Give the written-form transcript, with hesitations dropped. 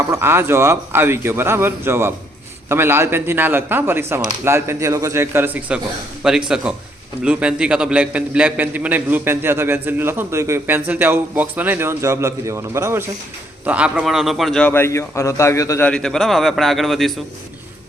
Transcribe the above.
આપણો આ જવાબ આવી ગયો, બરાબર? જવાબ તમે લાલ પેનથી ના લખતા પરીક્ષામાં. લાલ પેનથી એ લોકો ચેક કરે શિક્ષકો, પરીક્ષકો. બ્લુ પેનથી કાં તો black pen, black પેનથી બનાવી, બ્લુ પેનથી અથવા પેન્સિલથી લખો ને તો એ પેન્સિલથી આવું બોક્સ બનાવી દેવાનું, જવાબ લખી દેવાનો, બરાબર છે? તો આ પ્રમાણે આનો પણ જવાબ આવી ગયો. આનો તો આવ્યો તો જ આ રીતે, બરાબર? હવે આપણે આગળ વધીશું.